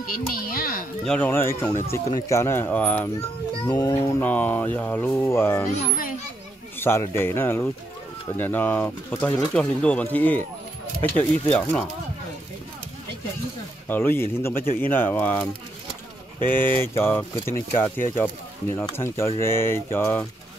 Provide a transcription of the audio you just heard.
Nhớ rồi nó trong này chỉ cái cha này nó nó ya lu Saturday nè lu nó có tao lu cho linh đồ bằng thì phải cho ít rồi nó lu gì linh đồ phải cho ít nè và bé cho cái tên cha thì cho nó thăng cho rê cho.